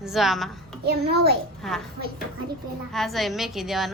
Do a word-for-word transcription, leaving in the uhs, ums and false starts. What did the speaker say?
જો આમાં. એમ ન હોય. હા. હોય તો ખરી પેલા. હા, જો એમ મેકી દેવાનું.